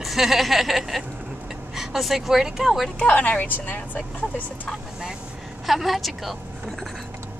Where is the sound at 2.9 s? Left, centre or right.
Left.